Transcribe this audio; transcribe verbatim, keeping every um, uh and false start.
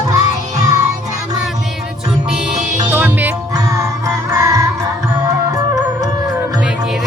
আমাদের ছুটি। তোমার মেয়ে মেঘের।